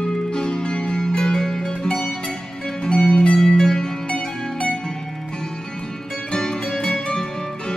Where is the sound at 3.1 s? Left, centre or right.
Left.